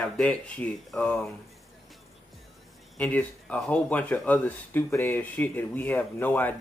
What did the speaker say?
That shit. And just a whole bunch of other stupid ass shit that we have no idea.